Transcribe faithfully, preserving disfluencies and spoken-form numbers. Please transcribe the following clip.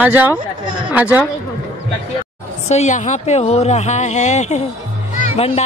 आ जाओ आ जाओ। सो यहाँ पे हो रहा है भंडारा।